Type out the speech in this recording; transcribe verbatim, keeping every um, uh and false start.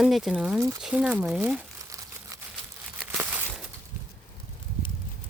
끝내주는 취나물.